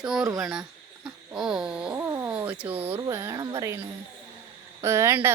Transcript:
ചോറ് വേണ? ഓ, ചോറ് വേണം പറയണ്. വേണ്ട.